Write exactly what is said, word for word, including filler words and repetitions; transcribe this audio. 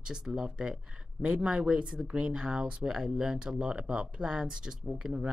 Just loved it. Made my way to the greenhouse where I learned a lot about plants, just walking around.